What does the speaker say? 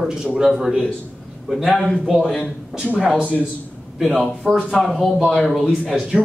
Purchase or whatever it is. But now you've bought in two houses, been a first-time home buyer, or at least as you